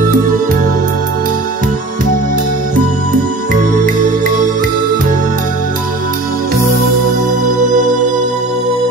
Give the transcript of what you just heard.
(no speech)